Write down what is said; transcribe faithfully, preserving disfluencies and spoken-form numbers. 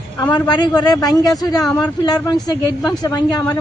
আমার বাড়ি ঘরে ভাঙ্গা চুরা, আমার পিলার ভাঙছে, গেট ভাঙছে, ভাঙ্গা আমার।